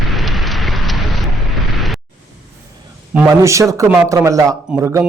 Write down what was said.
മനുഷ്യർക്ക് മാത്രമല്ല.